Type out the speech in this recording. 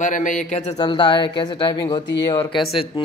बारे में, ये कैसे चलता है, कैसे टाइपिंग होती है और कैसे।